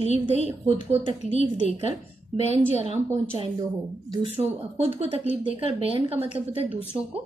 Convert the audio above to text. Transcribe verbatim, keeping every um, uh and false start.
ॾेई, ख़ुद को तकलीफ़ देकर ॿियनि जे आराम पहुंचाईंदो हो। दूसरों, खुद को तकलीफ देकर, ॿियनि का मतलब होता है दूसरों को।